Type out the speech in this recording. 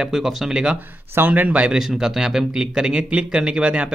आपको एक ऑप्शन मिलेगा sound and vibration का, तो यहाँ पे हम क्लिक करेंगे। क्लिक करने के बाद यहाँ पे